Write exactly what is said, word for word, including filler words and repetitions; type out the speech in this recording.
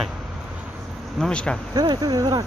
नमस्कार.